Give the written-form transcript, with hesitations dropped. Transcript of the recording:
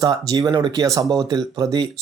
ജീവനൊടുക്കിയ സംഭവത്തിൽ പ്രതി